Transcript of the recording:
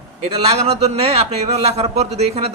এটা লাগানোর জন্য আপনি এটা লেখার পর যদি এখানে।